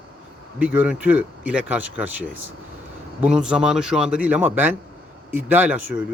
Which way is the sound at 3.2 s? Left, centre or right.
Centre.